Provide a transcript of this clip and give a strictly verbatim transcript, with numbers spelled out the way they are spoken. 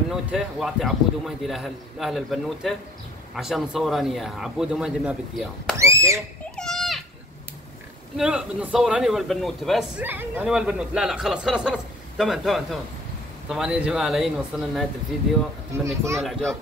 البنوته واعطي عبود ومهدي لأهل لأهل البنوته عشان نصور أنا إياها. عبود ومهدي ما بدي إياهم، okay؟ لا بدنا نصور هني والبنوته بس، هني والبنوته. لا لا خلص خلص خلص، تمام تمام تمام. طبعا يا جماعة لين وصلنا لنهاية الفيديو، أتمنى يكون الإعجاب.